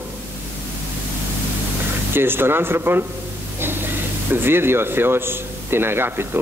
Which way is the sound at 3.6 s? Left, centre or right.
Right.